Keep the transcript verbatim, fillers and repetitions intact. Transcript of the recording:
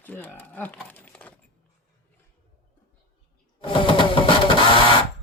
자.